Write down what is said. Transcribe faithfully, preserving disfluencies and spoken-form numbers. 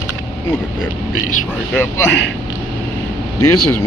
Look at that beast right there. This is